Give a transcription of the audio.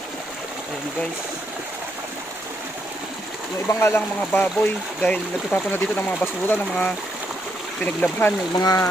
Ayan guys. Yung iba nga lang mga baboy dahil nagtatapon na dito ng mga basura, ng mga pinaglabhan, yung mga